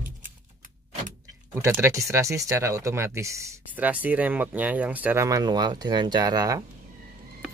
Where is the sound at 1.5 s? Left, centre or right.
Centre.